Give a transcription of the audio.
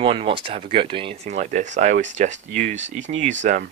Anyone wants to have a go at doing anything like this, I always suggest you can use